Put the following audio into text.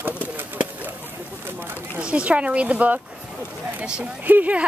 She's trying to read the book. Is she? Yeah.